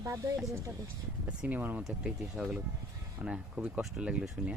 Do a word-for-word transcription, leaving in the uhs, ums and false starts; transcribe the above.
বাধ্য হয়ে ডিভোর্সটা করছে। সিনেমার মতো একটা ইতিহাস হয়ে গেল, মানে খুবই কষ্ট লাগলো শুনে।